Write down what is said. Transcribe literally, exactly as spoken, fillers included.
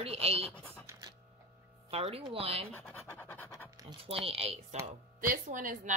thirty-eight, thirty-one, and twenty-eight. So this one is not.